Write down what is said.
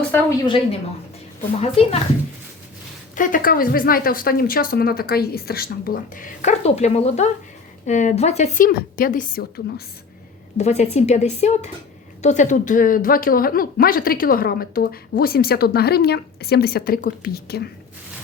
Старої вже й нема по магазинах. Та й така ось, ви знаєте, останнім часом вона така і страшна була. Картопля молода, 27,50 у нас. 27,50, то це тут 2 кілограми, ну, майже 3 кілограми, то 81 гривня 73 копійки.